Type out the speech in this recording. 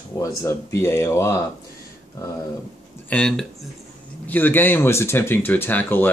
Was BAOR, and the game was attempting to tackle